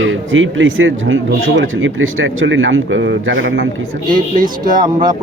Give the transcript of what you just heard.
যেই প্লেসে ধ্বংস করেছেন, এই প্লেসটা অ্যাকচুয়ালি নাম, জায়গাটার নাম কি স্যার? এই প্লেসটা আমরা।